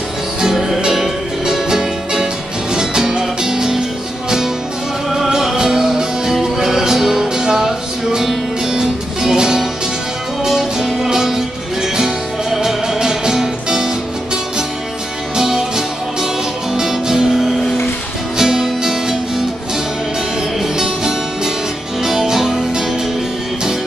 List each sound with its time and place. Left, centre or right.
0.4 s music: centre
5.3 s music: centre
10.9 s music: centre
18.4 s music: centre
20.7 s music: centre